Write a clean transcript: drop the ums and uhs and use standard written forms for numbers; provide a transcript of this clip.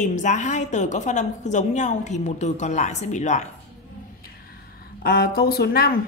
Tìm ra hai từ có phát âm giống nhau thì một từ còn lại sẽ bị loại. Câu số 5.